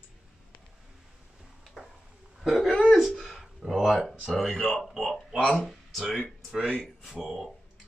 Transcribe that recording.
Look at this. Right, so we got what? 1, 2, 3, 4.